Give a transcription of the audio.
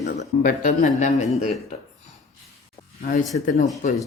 പെട്ടെന്നെല്ലാം വെന്ത് കിട്ടും. ആവശ്യത്തിന് ഉപ്പ്.